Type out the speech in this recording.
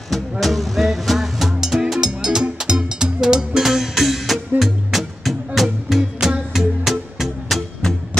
Well, let my heart. So come on, keep me, oh, keep my.